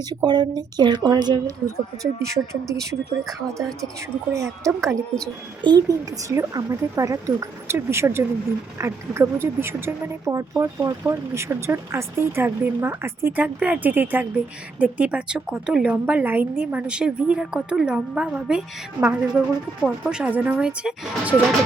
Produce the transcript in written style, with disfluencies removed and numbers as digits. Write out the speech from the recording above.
কিছু করার নেই, কি আর করা যাবে। দুর্গাপুজোর বিসর্জন থেকে শুরু করে খাওয়া দাওয়া থেকে শুরু করে একদম কালী পুজো। এই দিনটি ছিল আমাদের পাড়ার দুর্গাপুজোর বিসর্জনের দিন। আর দুর্গাপুজোর বিসর্জন মানে পরপর পরপর বিসর্জন আসতেই থাকবে, মা আসতেই থাকবে আর যেতেই থাকবে। দেখতেই পাচ্ছ কত লম্বা লাইন দিয়ে মানুষের ভিড় আর কত লম্বাভাবে মা দুর্গাগুলোকে পরপর সাজানো হয়েছে সেটা।